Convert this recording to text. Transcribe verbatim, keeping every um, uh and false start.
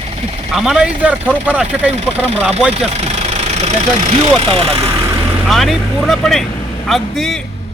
की आम्हालाही जर खरोखर असे काही उपक्रम राबवायचे असतील तर त्याचा जीव ओतावा लागेल आणि पूर्णपणे अगदी.